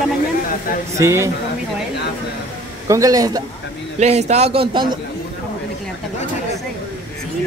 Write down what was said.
Sí. Con que les estaba contando.